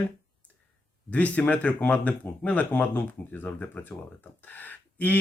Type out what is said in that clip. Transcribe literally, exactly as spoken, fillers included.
двісті метрів командний пункт. Ми на командному пункті завжди працювали там. І